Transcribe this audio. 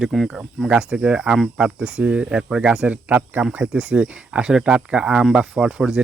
এরকম গাছ থেকে আম পাড়তেছি, এরপরে গাছের টাটকা আম খাইতেছি। আসলে টাটকা আম বা ফল ফ্রুট।